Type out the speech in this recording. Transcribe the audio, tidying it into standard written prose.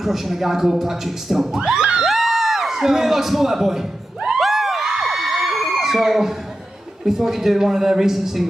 Crush on a guy called Patrick Stump. So, Who likes Fall Out Boy? So, we thought you'd do one of their recent singles.